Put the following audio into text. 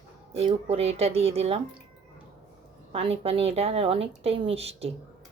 এই উপরে এটা দিয়ে দিলাম, পানি পানি এটা, আর অনেকটাই মিষ্টি।